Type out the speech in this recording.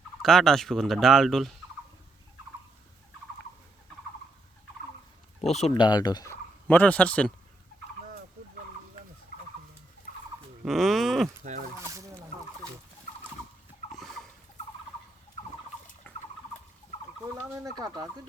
কাঠ আসবে কোনটা? ডাল ডুল প্রচুর ডাল ডুল। মোটর ছাড়ছেন? হুম। কইলাম এনে কাটা।